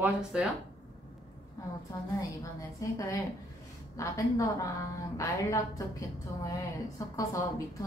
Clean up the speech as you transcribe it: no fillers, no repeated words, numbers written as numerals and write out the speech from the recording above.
뭐 하셨어요? 저는 이번에 색을 라벤더랑 라일락 쪽 계통을 섞어서.